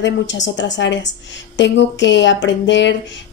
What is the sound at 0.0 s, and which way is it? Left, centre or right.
Speech, left.